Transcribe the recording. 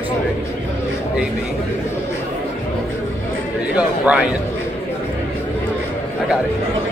Yesterday. AB. There you go, Brian. I got it.